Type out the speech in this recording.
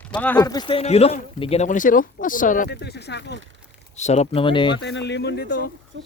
Mga harvest tayo ng Yun oh, binigyan ako ni sir oh. Masarap. Dito isang sako. Sarap naman eh. Kuha tayo ng lemon dito, oh.